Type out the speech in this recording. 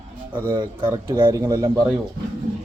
അത് കറക്റ്റ് കാര്യങ്ങളെല്ലാം പറയുമോ?